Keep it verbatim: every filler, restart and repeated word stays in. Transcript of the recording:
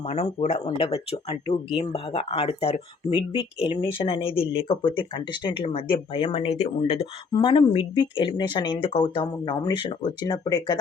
మనం కూడా ఉండవచ్చు అంటూ గేమ్ బాగా ఆడుతారు. Mid week elimination అనేది లేకపోతే కంటెస్టెంట్ల మధ్య భయం అనేది ఉండదు. మనం mid week elimination ఎందుకు అవుతాము? నామినేషన్ వచ్చినప్పుడే కదా.